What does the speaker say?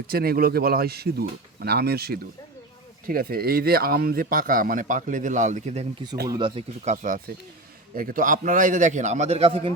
দেখছেন, এগুলোকে বলা হয় সিঁদুর, মানে আমের সিঁদুর, ঠিক আছে। এই যে আম যে পাকা, মানে পাকলে যে লাল, দেখে দেখেন কিছু হলুদ আছে, কিছু কাঁচা আছে। তো আপনারা এই যে দেখেন আমাদের কাছে কিন্তু।